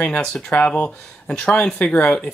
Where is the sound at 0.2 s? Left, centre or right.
Centre.